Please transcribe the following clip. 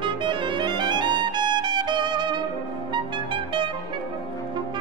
(no speech)